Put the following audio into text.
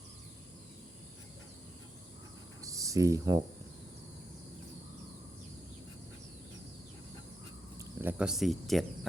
46 และก็ 47